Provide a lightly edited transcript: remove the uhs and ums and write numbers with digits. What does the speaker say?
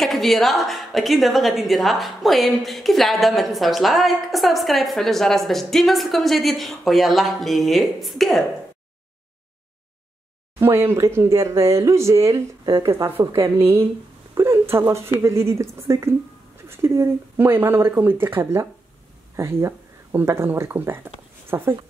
كبيرة، ولكن دابا غادي نديرها. المهم كيف العادة ما تنساوش like، subscribe، فعلوا الجرس باش ديما يوصلكم الجديد، ويلا let's go. المهم بغيت ندير le gel، كتعرفوه كاملين، قلنا نتهلاو في اللي ديدات مساكن، شوف كي دايرين. المهم غنوريكم يدي قابله، ها هي، ومن بعد غنوريكم بعد صافي.